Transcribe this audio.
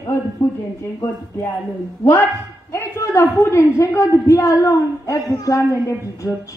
All the food and drank all the beer alone. What? Ate all the food and drank all the beer alone? Every crumb and every drop.